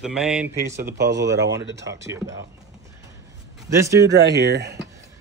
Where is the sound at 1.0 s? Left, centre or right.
Right.